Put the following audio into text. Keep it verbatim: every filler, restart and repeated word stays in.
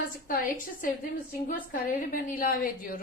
Birazcık daha ekşi sevdiğimiz için göz kararı ben ilave ediyorum.